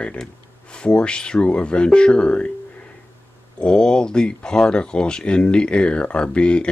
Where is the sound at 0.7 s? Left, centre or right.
Centre.